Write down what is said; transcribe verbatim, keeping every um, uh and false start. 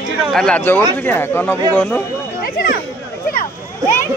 ଆରେ ଲାଜ କରୁଛୁ କିଆ? କଣ ନବୁ କହୁନୁ?